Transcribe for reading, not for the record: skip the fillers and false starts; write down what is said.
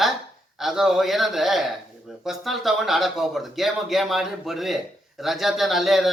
ಅದು ಏನಂದ್ರೆ ಪರ್ಸ್ನಲ್ ತಗೊಂಡು ಆಡಕ್ ಹೋಗ್ಬಾರ್ದು. ಗೇಮು ಗೇಮ್ ಆಡ್ರಿ ಬರ್ರಿ, ರಜತೇನ್ ಅಲ್ಲೇ.